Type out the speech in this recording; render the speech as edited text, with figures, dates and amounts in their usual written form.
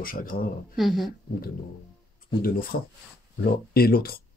chagrins ou de nos freins, l'un et l'autre.